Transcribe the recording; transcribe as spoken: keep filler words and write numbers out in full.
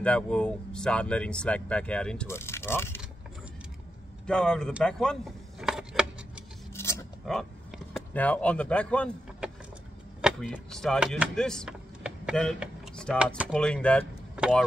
That will start letting slack back out into it, all right? Go over to the back one. All right. Now on the back one, if we start using this, then it starts pulling that wire.